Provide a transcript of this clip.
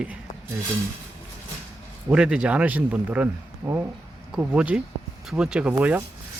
좀 오래되지 않으신 분들은 그 뭐지? 두 번째가 뭐야?